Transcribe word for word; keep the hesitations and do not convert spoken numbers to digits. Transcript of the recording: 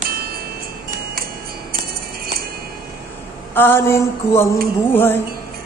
Anin ko ang buhay.